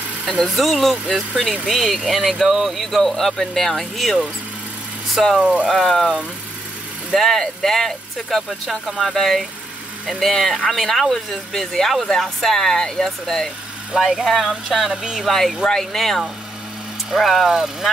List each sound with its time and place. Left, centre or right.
0.5 s speech: centre
5.4 s speech: right
5.7 s speech: centre
15.2 s speech: centre